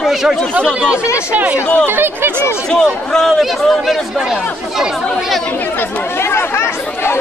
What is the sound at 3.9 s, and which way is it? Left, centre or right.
Speech, centre.